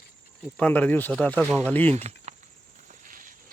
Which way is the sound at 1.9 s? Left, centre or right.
Right.